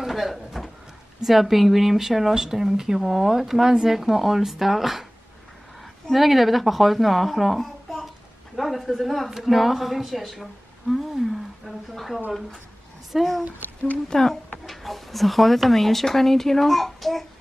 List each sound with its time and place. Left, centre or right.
0.0 s a sound: centre
1.2 s speech: centre
6.1 s speech: centre
14.0 s speech: centre
14.7 s speech: centre